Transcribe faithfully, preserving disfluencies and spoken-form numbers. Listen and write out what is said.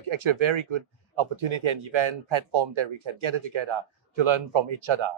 Actually, a very good opportunity and event platform that we can gather together to learn from each other.